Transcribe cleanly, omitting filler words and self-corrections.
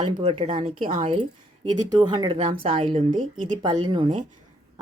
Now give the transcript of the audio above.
తాలింపు పెట్టడానికి ఆయిల్, ఇది 200 గ్రామ్స్ ఆయిల్ ఉంది. ఇది పల్లి నూనె.